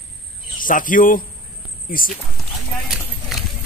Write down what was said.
साथियों, इस।